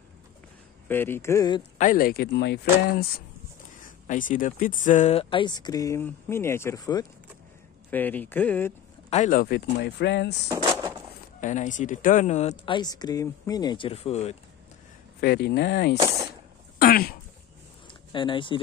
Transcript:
Very good. I like it, my friends. I see the pizza, ice cream, miniature food. Very good. I love it, my friends. And I see the donut, ice cream, miniature food. Very nice. And I see the